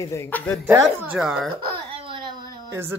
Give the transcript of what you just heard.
The death jar is a